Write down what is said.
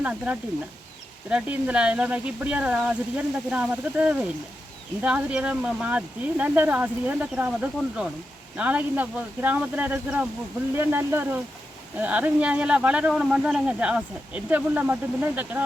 நான் திரட்டியிருந்தேன். திரட்டி இந்த நிலைமைக்கு இப்படியான ஆசிரியர் இந்த கிராமத்துக்கு தேவையில்லை. இந்த ஆசிரியரை மாற்றி நல்ல ஒரு ஆசிரியரை இந்த கிராமத்துக்கு கொண்டு வரணும். நாளைக்கு இந்த கிராமத்தில் இருக்கிற பிள்ளைய நல்ல ஒரு அறிஞானிகளாக வளரணும் தான் எங்கள் ஆசை. எந்த பிள்ளை மட்டுமில்லை, இந்த.